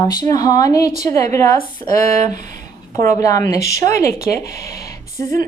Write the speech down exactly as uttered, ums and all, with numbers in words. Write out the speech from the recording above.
Şimdi hane içi de biraz e, problemli. Şöyle ki sizin